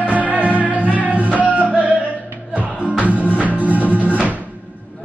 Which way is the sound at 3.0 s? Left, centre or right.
Right.